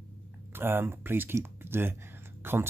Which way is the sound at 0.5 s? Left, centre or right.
Right.